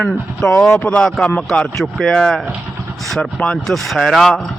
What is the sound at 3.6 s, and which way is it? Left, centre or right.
Speech, centre.